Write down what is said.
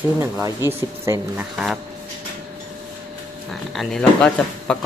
ที่ 120 เซนนะครับ อันนี้เราก็จะประก